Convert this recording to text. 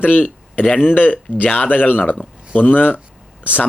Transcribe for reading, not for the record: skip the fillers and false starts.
രണ്ട് ജാഥകൾ നടന്നു. ഒന്ന്.